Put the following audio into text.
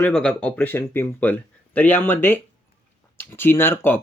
बघा operation pimple, तर यामध्ये चिनार कॉप.